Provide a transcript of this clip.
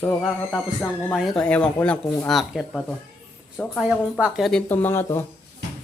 So kakatapos lang kumain ito, ewan ko lang kung aakyat pa to. So kaya kong paakyatin tong mga to.